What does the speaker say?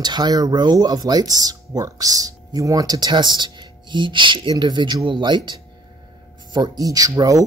Entire row of lights works. You want to test each individual light for each row.